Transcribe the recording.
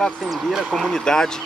Atender a comunidade.